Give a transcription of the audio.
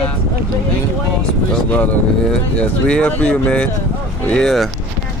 Thank you, boss. No problem, yeah. Yes, we here for you, man. We here.